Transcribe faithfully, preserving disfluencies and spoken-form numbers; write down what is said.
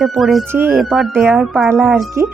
পড়েছি, এরপর দেওয়ার পালা আর কি।